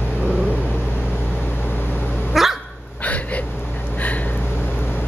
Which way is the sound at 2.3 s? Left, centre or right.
Centre.